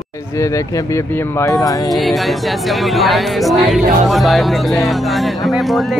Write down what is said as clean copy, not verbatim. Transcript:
ये देखें अभी अभी हम बाहर आए हैं। जैसे हम अभी आए हैं यहाँ से बाहर निकले हैं। हमें बोले।